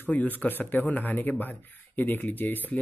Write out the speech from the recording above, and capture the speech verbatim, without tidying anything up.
इसको यूज़ कर सकते हो नहाने के बाद। ये देख लीजिए, इसलिए।